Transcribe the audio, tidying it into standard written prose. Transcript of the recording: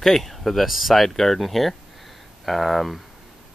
Okay, for the side garden here,